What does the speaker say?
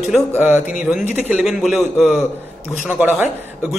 তিনি রঞ্জিতে খেলবেন বলে ঘোষণা করা হয়।